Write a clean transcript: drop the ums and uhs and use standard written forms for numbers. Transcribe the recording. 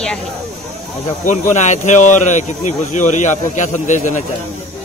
है। अच्छा, कौन कौन आए थे और कितनी खुशी हो रही है आपको, क्या संदेश देना चाहेंगे?